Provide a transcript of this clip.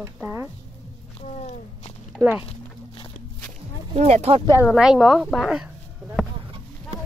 តាណែអ្នកថតពាក់លណៃមកបាទ។